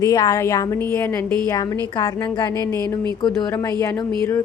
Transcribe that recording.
ఆ యామినియేనండి. యామిని కారణంగానే నేను మీకు దూరం అయ్యాను. మీరు.